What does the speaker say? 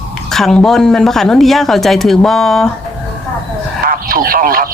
ข้างบนแมันบ่ค่ะนนทิยาเข้าใจถือบ่ ครับถูกต้องครับ